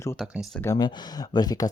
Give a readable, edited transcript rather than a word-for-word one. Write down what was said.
Tak na Instagramie. Weryfikacja.